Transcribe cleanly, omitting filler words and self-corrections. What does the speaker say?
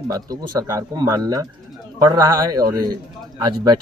बातों को सरकार को मानना पड़ रहा है। और आज बैठक।